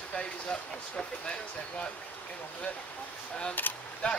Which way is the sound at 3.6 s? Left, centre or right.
Left.